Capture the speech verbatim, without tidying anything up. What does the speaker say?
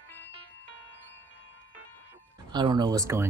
I don't know what's going